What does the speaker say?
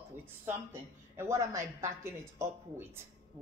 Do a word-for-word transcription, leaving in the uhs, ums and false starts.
With something. And what am I backing it up with?